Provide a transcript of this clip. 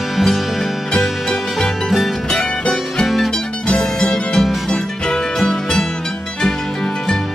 (no speech)